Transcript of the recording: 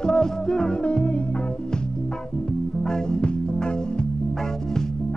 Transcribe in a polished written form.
Close to me.